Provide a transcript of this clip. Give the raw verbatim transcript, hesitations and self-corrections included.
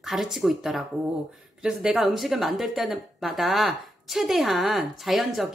가르치고 있더라고. 그래서 내가 음식을 만들 때마다 최대한 자연적인